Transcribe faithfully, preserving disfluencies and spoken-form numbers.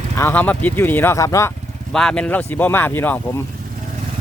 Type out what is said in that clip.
เอาเฮามาปิดอยู่นี่เนาะครับเนาะว่าแม่นเราสิบ่มาพี่น้องผม